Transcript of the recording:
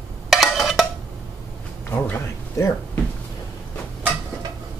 All right, there.